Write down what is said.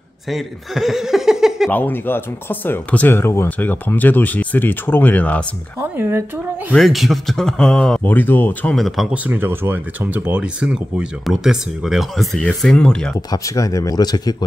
생일 라온이가 좀 컸어요. 보세요 여러분, 저희가 범죄도시 3 초롱이를 나왔습니다. 아니 왜 초롱이? 왜 귀엽잖아. 머리도 처음에는 방코스림자가 좋아했는데 점점 머리 쓰는 거 보이죠? 롯데어요 이거. 내가 봤을 때 얘 생머리야. 밥 시간이 되면 물어 제낄 거예요.